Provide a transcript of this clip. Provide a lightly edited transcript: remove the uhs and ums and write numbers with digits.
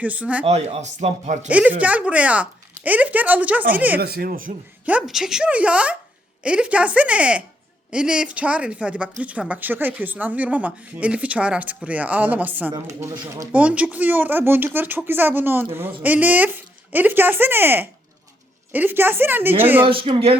Yapıyorsun he? Ay aslan parçası. Elif gel buraya. Elif gel, alacağız Elif. Ah, bu da senin olsun. Ya çek şunu ya. Elif gelsene. Elif çağır Elif'i hadi bak lütfen, bak şaka yapıyorsun anlıyorum ama Elif'i çağır artık buraya, ağlamasın. Ben bu konuda şaka yapmıyorum. Boncuklu yoğurt. Ay boncukları çok güzel bunun. Nasıl? Elif. Elif gelsene. Elif gelsene anneciğim. Gelme aşkım gel.